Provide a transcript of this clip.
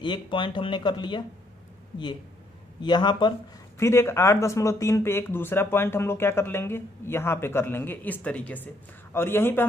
एक पॉइंट हमने कर लिया ये यहाँ पर, फिर एक 8.3 पे एक दूसरा पॉइंट हम लोग क्या कर लेंगे, यहाँ पे कर लेंगे इस तरीके से। और यहीं पे हम।